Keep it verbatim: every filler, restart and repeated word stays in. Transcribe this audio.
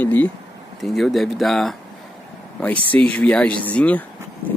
Ali, entendeu? Deve dar umas seis viagenzinhas.